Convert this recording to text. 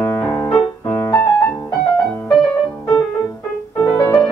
(no speech)